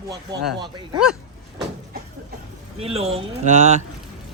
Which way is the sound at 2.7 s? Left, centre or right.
Centre.